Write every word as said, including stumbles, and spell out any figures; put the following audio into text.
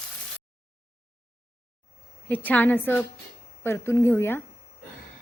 हे छान असं परतून घेऊया.